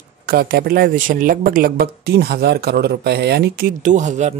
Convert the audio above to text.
का कैपिटलाइजेशन लगभग 3000 करोड़ रुपए है, यानी कि 2000।